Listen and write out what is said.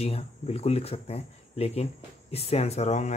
जी हाँ, बिल्कुल लिख सकते हैं, लेकिन इससे आंसर रॉन्ग।